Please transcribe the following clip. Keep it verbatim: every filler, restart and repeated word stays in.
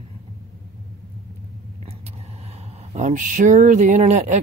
I'm sure the internet